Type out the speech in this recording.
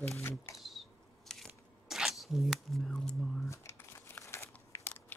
Birds. Sleeve the Malamar.